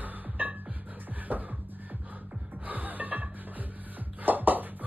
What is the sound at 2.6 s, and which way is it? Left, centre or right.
Music, right.